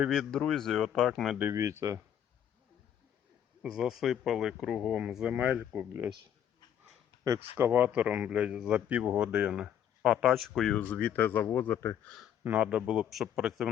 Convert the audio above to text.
Привіт, друзі! Отак ми, дивіться. Засипали кругом земельку, блядь, екскаватором, блядь, за півгодини. А тачкою звідти завозити треба було б, щоб працівник.